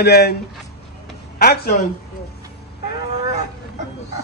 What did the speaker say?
And then action.